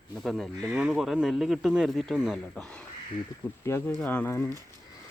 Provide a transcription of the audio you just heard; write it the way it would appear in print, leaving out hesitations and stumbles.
പിന്നെ ഇപ്പം നെല്ലിൽ നിന്ന് കുറേ നെല്ല് കിട്ടുമെന്ന് കരുതിയിട്ടൊന്നുമല്ല കേട്ടോ. ഇത് കുട്ടികൾക്ക് കാണാനും.